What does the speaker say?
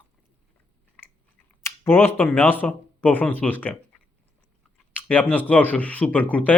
Просто м'ясо по-французьки. Я б не сказав, що супер круте.